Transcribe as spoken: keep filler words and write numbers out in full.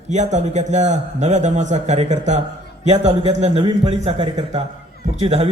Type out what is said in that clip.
या तालुक्यातल्या नव्या दमाचा कार्यकर्ता, या तालुक्यातल्या नवीन फळीचा कार्यकर्ता पुढची दहावी.